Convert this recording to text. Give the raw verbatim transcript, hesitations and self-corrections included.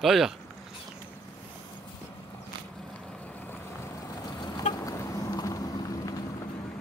Kaya.